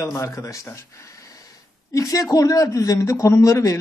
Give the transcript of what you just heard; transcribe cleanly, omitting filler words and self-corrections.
Arkadaşlar. XY koordinat düzleminde konumları verilen